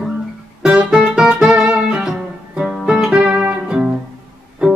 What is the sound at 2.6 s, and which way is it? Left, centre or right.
Music, centre.